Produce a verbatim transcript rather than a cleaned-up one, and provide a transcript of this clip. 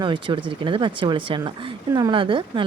ഒഴിച്ചു കൊടുത്തിരിക്കുന്നത്, പച്ച വെളിച്ചെണ്ണ. നമ്മളത് നല്ല.